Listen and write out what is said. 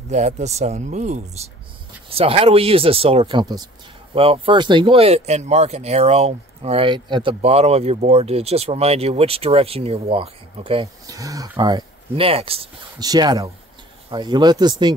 that the sun moves. So how do we use this solar compass? Well, first thing, go ahead and mark an arrow, all right, at the bottom of your board to just remind you which direction you're walking, okay? All right, next, shadow. All right, you let this thing